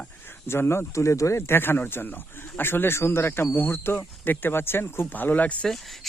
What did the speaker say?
জন্য তুলে ধরে দেখানোর জন্য। আসলে সুন্দর একটা মুহূর্ত দেখতে পাচ্ছেন, খুব ভালো লাগছে।